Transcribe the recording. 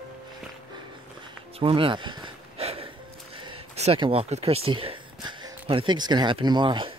It's warming up. Second walk with Christy. What I think is going to happen tomorrow.